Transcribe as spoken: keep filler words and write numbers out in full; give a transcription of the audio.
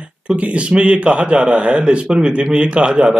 क्योंकि इसमें ये कहा जा रहा है, लेस्पर विधि में ये कहा जा रहा